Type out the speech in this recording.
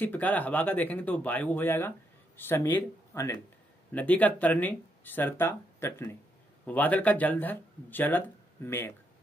इसी प्रकार हवा का देखेंगे तो वायु हो जाएगा, समीर, अनिल। नदी का तरनी, सरता, तटनी। बादल का जलधर, जलद, मेघ।